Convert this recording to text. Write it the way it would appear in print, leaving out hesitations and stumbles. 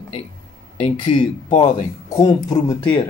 Em que podem comprometer.